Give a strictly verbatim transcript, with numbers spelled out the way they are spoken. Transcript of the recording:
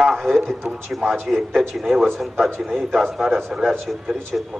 आहे ती तुमची माझी एकट्याची नाही, वसंताची नाही, इथं असणाऱ्या सगळ्या शेतकरी शेतमजूर.